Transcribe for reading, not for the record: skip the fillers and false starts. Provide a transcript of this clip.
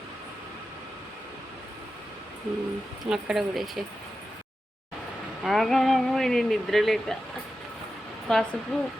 అక్కడ కూడా వేసే. ఆగమో, నేను నిద్రలేక పసుపు.